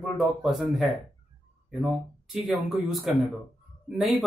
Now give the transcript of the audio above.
Dog पसंद है, ठीक है, उनको यूज करने दो। नहीं।